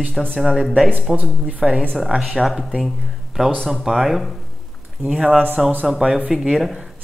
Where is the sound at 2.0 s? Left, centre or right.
Centre.